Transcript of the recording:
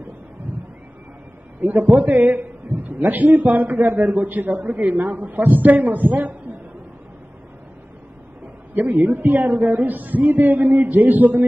ఇంకపోతే లక్ష్మీ పార్వతి గారి దగ్గరికి వచ్చేటప్పటికి నాకు ఫస్ట్ టైం అసలు ఎన్టీఆర్ గారు శ్రీదేవిని జయసుధని.